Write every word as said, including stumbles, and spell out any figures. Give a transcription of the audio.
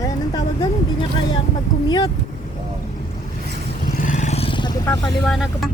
Anong tawag doon? Hindi niya kayang mag-commute. At ipapaliwanag ko.